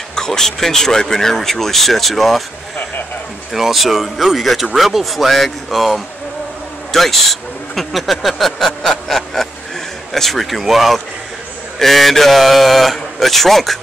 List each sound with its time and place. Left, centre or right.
0.1 s speech: centre
3.5 s speech: centre
6.9 s a sound: centre
10.1 s speech: centre